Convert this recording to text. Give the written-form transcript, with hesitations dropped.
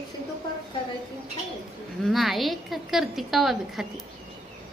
दुपार करायची, खायची. नाही का करते, कवा बी खाते.